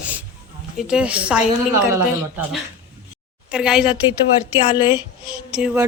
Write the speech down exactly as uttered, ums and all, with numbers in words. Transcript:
इथे सायनिंग करते. तर गाईज, आता इथं वरती आलोय ते वर.